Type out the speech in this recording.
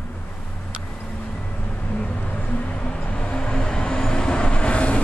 (no speech)